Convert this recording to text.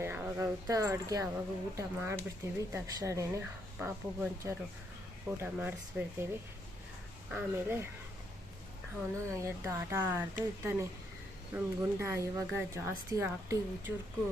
ಯಾವಾಗ ಆಗುತ್ತೋ ಅಡುಗೆ ಆವಾಗ ಊಟ ಮಾಡಿಬಿಡ್ತೀವಿ. ತಕ್ಷಣವೇ ಪಾಪುಗೆ ಒಂಚೂರು ಊಟ ಮಾಡಿಸ್ಬಿಡ್ತೀವಿ. ಆಮೇಲೆ ಅವನು ಎದ್ದು ಆಟ ಆಡ್ತಾ ಇರ್ತಾನೆ. ನಮ್ಮ ಗುಂಡ ಇವಾಗ ಜಾಸ್ತಿ ಆಕ್ಟಿವ್, ಚುರುಕು.